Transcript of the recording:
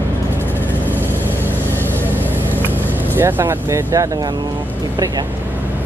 Ya, sangat beda dengan Kipri ya.